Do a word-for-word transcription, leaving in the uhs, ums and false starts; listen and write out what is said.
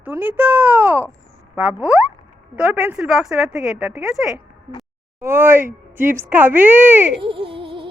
টুনি তো বাবু, তোর pencil box এবার থেকে এটা, ঠিক আছে? ওই চিপস খাবি?